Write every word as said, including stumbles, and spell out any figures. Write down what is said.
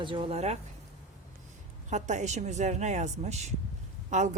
Olarak. Hatta eşim üzerine yazmış. Al.